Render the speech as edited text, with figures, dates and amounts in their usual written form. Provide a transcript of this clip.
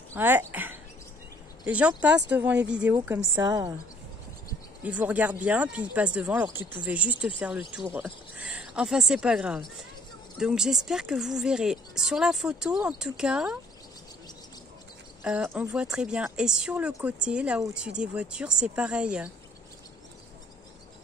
Ouais. Les gens passent devant les vidéos comme ça. Ils vous regardent bien, puis ils passent devant alors qu'ils pouvaient juste faire le tour. Enfin, c'est pas grave. Donc, j'espère que vous verrez. Sur la photo, en tout cas, on voit très bien. Et sur le côté, là, au-dessus des voitures, c'est pareil.